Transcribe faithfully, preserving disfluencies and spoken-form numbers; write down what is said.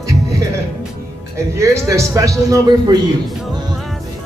And here's their special number for you.